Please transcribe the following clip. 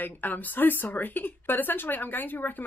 And I'm so sorry. But essentially I'm going to be recommending